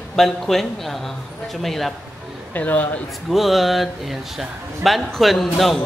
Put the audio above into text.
Bánh cuốn, medyo mahirap. Pero it's good. Ayan siya. Bánh cuốn nóng.